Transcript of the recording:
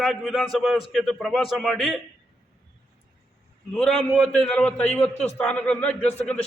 4 ವಿಧಾನಸಭಾ ಕ್ಷೇತ್ರ ಪ್ರವಾಸ ಮಾಡಿ 135, 40, 50 ಸ್ಥಾನಗಳನ್ನು ಗೆಲ್ಸ್ತಕ್ಕಂಥ.